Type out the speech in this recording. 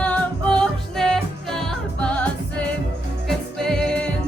Вожника паси, хай спина.